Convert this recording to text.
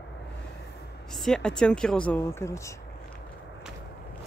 Все оттенки розового, короче.